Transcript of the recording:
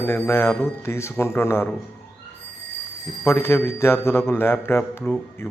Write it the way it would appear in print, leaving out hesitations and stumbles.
నిర్ణయాలు తీసుకుంటున్నారు. ఇప్పటికే విద్యార్థులకు ల్యాప్టాప్లు.